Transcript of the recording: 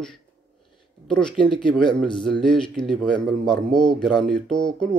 الدروج كاين اللي كيبغي يعمل الزليج، كاين اللي يبغي يعمل marmo، granito، كل.